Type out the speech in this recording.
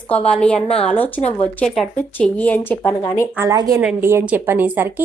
చేసుకోవాలి అన్న ఆలోచన వచ్చేటట్టు చెయ్యి అని చెప్పాను. కానీ అలాగేనండి అని చెప్పనేసరికి.